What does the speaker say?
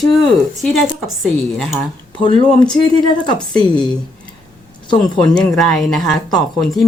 ชื่อที่ได้เท่ากับ 4 นะคะ ผลรวมชื่อที่ได้เท่ากับ 4 ส่งผลอย่างไรนะคะ ต่อคนที่